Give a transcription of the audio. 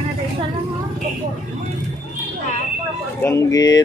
Danggit.